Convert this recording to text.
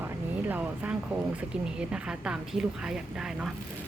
อันนี้เราสร้างโครง skinhead นะคะ ตามที่ลูกค้าอยากได้เนาะ